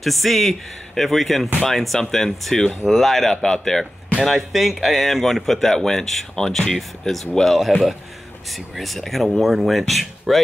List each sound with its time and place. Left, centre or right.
0.0 s speech: centre
4.2 s speech: centre
8.7 s speech: centre